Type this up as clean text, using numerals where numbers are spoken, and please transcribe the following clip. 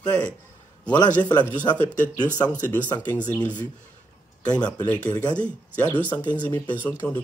Frère, voilà, j'ai fait la vidéo, ça fait peut-être 200 ou c'est 215 000 vues. Quand il m'appelait, il dit, regardez, il y a 215 000 personnes qui ont.